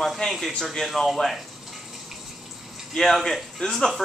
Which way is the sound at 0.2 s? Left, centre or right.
Centre.